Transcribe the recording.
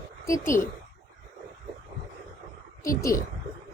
Titi, Titi.